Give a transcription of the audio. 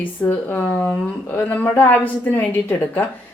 Piece നമ്മുടെ ആവശ്യത്തിന് വേണ്ടിയിട്ട് എടുക്കാം.